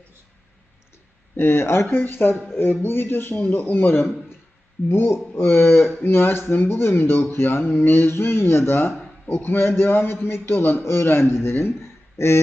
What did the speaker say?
Arkadaşlar, bu video sonunda umarım bu üniversitenin bu bölümünde okuyan mezun ya da okumaya devam etmekte olan öğrencilerin